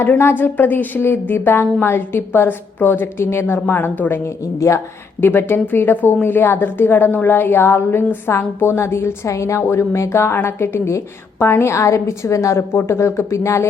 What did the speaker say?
അരുണാചൽ പ്രദേശിലെ ദിബാങ് മൾട്ടിപർപ്പസ് പ്രോജക്ടിന്റെ നിർമ്മാണം തുടങ്ങി ഇന്ത്യ. ടിബറ്റൻ പീഠഭൂമിയിലെ അതിർത്തി കടന്നുള്ള യാർലുങ് സാങ്പോ നദിയിൽ ചൈന ഒരു മെഗാ അണക്കെട്ടിന്റെ പണി ആരംഭിച്ചുവെന്ന റിപ്പോർട്ടുകൾക്ക് പിന്നാലെ.